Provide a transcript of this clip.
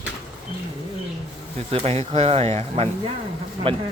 ซื้อไปค่อยๆอะไรอะมัน ย่างครับ มัน